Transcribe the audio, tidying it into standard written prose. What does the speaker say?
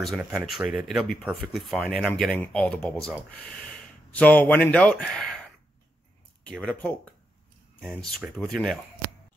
Is going to penetrate it. It'll be perfectly fine, and I'm getting all the bubbles out. So when in doubt, give it a poke and scrape it with your nail.